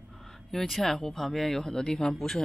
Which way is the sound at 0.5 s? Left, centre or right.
Centre.